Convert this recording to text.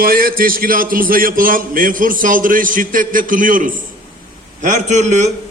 İtfaiye teşkilatımıza yapılan menfur saldırıyı şiddetle kınıyoruz. Her türlü